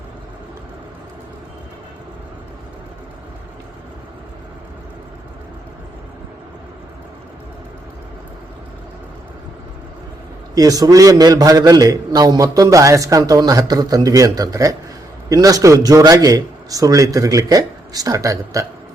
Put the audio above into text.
ಈ ಸುರುಳಿಯ ಮೇಲ್ಭಾಗದಲ್ಲಿ ನಾವು ಮತ್ತೊಂದು ಅಯಸ್ಕಾಂತವನ್ನು ಹತ್ತಿರ ತಂದ್ವಿ ಅಂತಂದರೆ ಇನ್ನಷ್ಟು ಜೋರಾಗಿ ಸುರುಳಿ ತಿರುಗಲಿಕ್ಕೆ ಸ್ಟಾರ್ಟ್ ಆಗುತ್ತೆ.